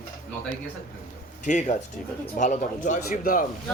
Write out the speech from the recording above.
9 তারিখে এসে ঠিক আছে, ঠিক আছে, ভালো থাকুন। জয় শিবধাম।